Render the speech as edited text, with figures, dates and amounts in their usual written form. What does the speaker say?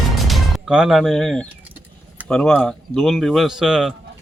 काल आणि परवा 2 दिवस.